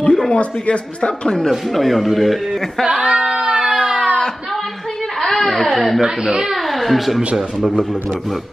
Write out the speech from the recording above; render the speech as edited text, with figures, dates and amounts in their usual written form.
You don't want to speak Espanol. Stop cleaning up. You know you don't do that. Stop. No, I'm cleaning up. No, I'm cleaning nothing up. Let me show you something. Look, look, look, look, look.